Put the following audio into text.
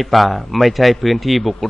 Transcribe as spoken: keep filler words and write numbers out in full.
ป่าไม่ใช่พื้นที่บุก